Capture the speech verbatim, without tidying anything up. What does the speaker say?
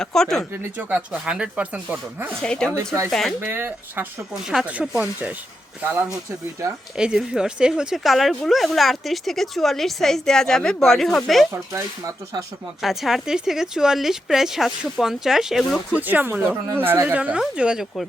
Cotton. প্যান্টের নিচেও কাজ করা, hundred percent cotton. হ্যাঁ, আচ্ছা, এটা হচ্ছে প্যান্ট। থাকবে সাতশো পঞ্চাশ। সাতশো পঞ্চাশ। কালার হচ্ছে দুইটা। এই যে ভিউয়ার্স, এই হচ্ছে কালারগুলো। এগুলো আটত্রিশ থেকে চুয়াল্লিশ সাইজ দেওয়া যাবে। বডি হবে অফার প্রাইস মাত্র সাতশো পঞ্চাশ। আচ্ছা, আটত্রিশ থেকে চুয়াল্লিশ, প্রাইস সাতশো পঞ্চাশ। এগুলো খুচরা মূল্য, হোলসেলের জন্য যোগাযোগ করবেন।